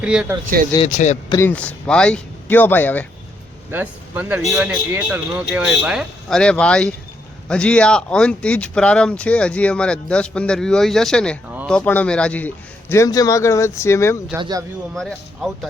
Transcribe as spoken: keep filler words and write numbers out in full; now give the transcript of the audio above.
Creator છે જે છે પ્રિન્સ ભાઈ. કયો ભાઈ હવે? દસ પંદર વ્યૂ અને ક્રિએટર નો કહેવાય ભાઈ. અરે ભાઈ, હજી આ અંત જ પ્રારંભ છે. હજી અમારે દસ પંદર વ્યૂ આવી જશે ને હા. તો પણ અમે રાજી છીએ. જેમ જેમ આગળ વધશે એમ એમ ઝાઝા વ્યૂ અમારે આવતા.